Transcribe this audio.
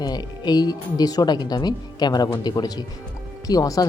এই দৃশ্যটা কিন্তু আমি ক্যামেরাবন্দি করেছি। কি অসাধারণ।